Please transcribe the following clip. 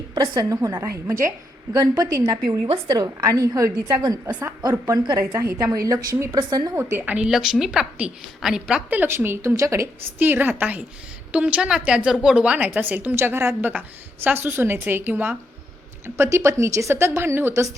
प्रसन्न होणार आहे. म्हणजे गणपतींना पिवळी वस्त्र आणि हळदीचा गंध असा अर्पण करायचा आहे. त्यामुळे लक्ष्मी प्रसन्न होते आणि लक्ष्मी प्राप्ती आणि प्राप्त लक्ष्मी तुमच्याकडे स्थिर राहत आहे. तुमच्या नात्यात जर गोडवा आणायचा असेल, तुमच्या घरात बघा सासू सुनेचे किंवा पती पत्नीचे सतत भांडणे होत असतील.